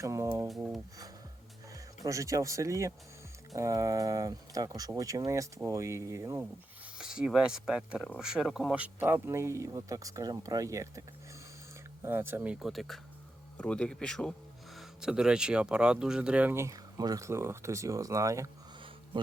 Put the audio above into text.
Про життя в селі, також овочівництво і, ну, весь спектр, широкомасштабний, от так скажемо, проєктик. Це мій котик Рудик пішов. Це, до речі, апарат дуже древній, може, хтось його знає.